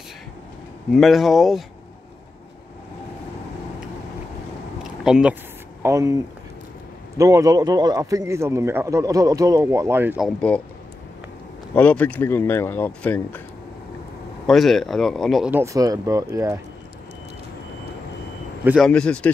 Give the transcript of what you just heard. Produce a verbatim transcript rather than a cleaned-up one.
Meadowhall on the on. No, I don't, I don't, I think it's on the. I don't, I don't, I don't know what line it's on, but I don't think it's Midland Main Line. I don't think. What is it? I don't. I'm not. I'm not certain, but yeah. This and this is.